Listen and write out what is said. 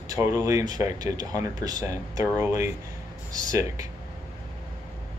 Totally infected, 100%, thoroughly sick.